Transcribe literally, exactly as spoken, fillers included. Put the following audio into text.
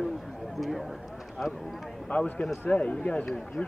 We are. I, I was gonna say, you guys are you're.